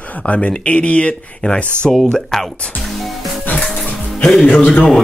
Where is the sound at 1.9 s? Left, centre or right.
Centre.